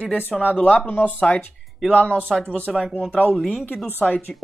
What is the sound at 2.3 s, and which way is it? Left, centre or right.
Speech, centre.